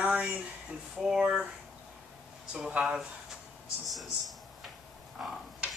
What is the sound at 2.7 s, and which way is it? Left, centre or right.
Speech, right.